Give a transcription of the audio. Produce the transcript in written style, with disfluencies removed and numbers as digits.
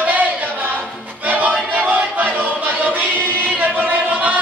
Ella va. Me voy, me voy, paloma, yo vine por ver.